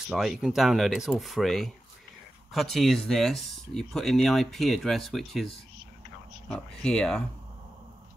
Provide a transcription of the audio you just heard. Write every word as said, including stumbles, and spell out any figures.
Like you can download it, it's all free. PuTTY is this. You put in the I P address, which is up here.